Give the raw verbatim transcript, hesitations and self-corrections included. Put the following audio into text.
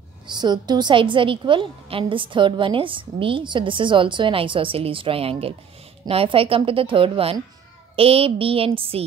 So two sides are equal and this third one is B. So this is also an isosceles triangle. Now if I come to the third one, A, B and C.